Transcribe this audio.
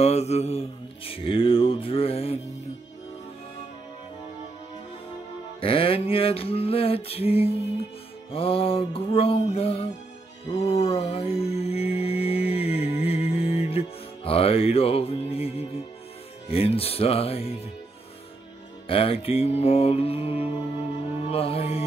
Other children, and yet letting a grown-up ride, hide all the need inside, acting more like.